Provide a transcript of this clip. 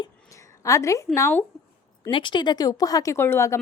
ಆದರೆ ನಾವು ನೆಕ್ಸ್ಟ್ ಇದಕ್ಕೆ ಉಪ್ಪು ಹಾಕಿಕೊಳ್ಳುವಾಗ.